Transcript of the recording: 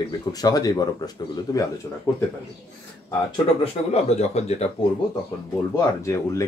দেখবে খুব সহজেই বড় প্রশ্নগুলো তুমি আলোচনা করতে পারবে। আর ছোট প্রশ্নগুলো আমরা যখন যেটা পড়বো তখন বলবো, আর যে উল্লেখ।